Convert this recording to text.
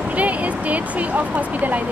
Today is day 3 of hospitalization.